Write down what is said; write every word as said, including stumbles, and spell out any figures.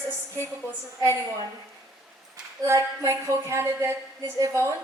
As capable as anyone. Like my co-candidate, Miz Yvonne.